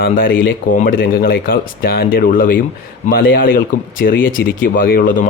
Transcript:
കാന്താരയിലെ comedy രംഗങ്ങളെക്കാൾ standard ഉള്ളവയും മലയാളികൾക്കും ചെറിയ ചിരിക്ക് വകയുള്ളതുമാണ്.